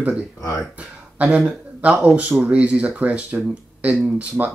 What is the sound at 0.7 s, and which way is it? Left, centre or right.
Speech, right.